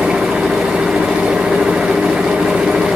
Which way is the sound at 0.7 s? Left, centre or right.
Centre.